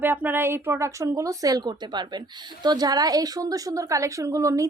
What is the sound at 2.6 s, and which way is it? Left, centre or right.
A woman's voice, right.